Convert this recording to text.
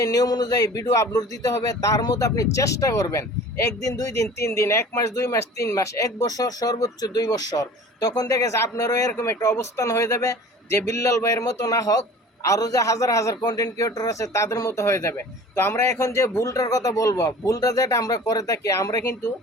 নিয়ম অনুযায়ী video upload দিতে হবে, তার মতো আপনি চেষ্টা করবেন। একদিন, 2 দিন, 3 দিন, 1 মাস, 2 মাস, 3 মাস, 1 বছর, সর্বোচ্চ 2 বছর। তখন দেখেছে আপনারও এরকম একটা অবস্থান হয়ে যাবে যে বিল্লাল ভাইয়ের মতো না হোক, আরও যে হাজার হাজার কন্টেন্ট ক্রিয়েটর আছে তাদের মতো হয়ে যাবে। তো আমরা এখন যে ভুলটার কথা বলবো, ভুলটা যেটা আমরা করে থাকি, আমরা কিন্তু